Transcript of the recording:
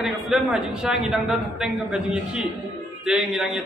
Kane ka film ha jingshisha ngi dang don hapdeng jong ka jingïakhih. Te ngi dang ïa